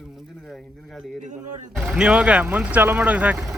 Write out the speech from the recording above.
ಮುಂದಿನ ಹಿಂದಿನ ಗಾಲಿ ಏರಿ. ನೀ ಹೋಗ, ಮುಂದೆ ಚಾಲೂ ಮಾಡೋದು ಸಾಕು.